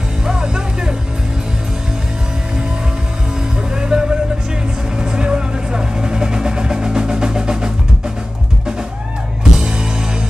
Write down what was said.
All right, thank you. We're Dave Abbott and the Cheats. See you around next time.